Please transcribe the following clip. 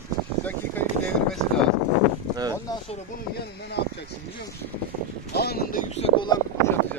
Dakikayı bir devirmesi lazım. Evet. Ondan sonra bunun yanına ne yapacaksın biliyor musun? Anında yüksek olan bir kuş atacaksın.